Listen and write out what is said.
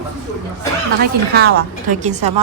เราให้กินข้าวอ่ะ เธอกินแซลมอน